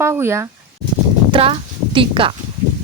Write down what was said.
पाहूया त्राटिका.